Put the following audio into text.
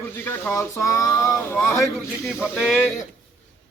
واہگرو جی کا خالصہ، واہگرو جی کی فتح۔